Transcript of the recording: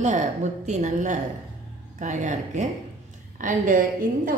நல்ல முத்தி நல்ல காயாக இருக்குது. அண்டு இந்த